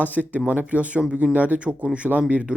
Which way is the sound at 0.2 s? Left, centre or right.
Right.